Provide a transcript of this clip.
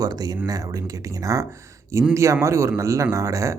வார்த்தை என்ன அப்படின்னு கேட்டிங்கன்னா, இந்தியா மாதிரி ஒரு நல்ல நாடை.